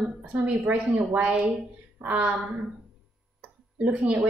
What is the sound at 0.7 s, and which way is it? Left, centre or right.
Speech, right.